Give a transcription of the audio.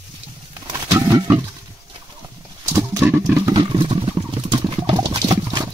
(no speech)